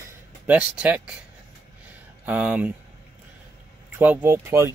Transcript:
Bestec 12 volt plug.